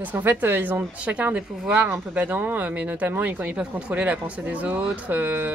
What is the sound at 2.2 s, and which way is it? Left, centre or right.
Speech, right.